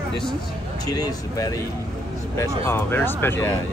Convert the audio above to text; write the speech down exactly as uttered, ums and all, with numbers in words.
This chili is very special. Oh, very special. Yeah.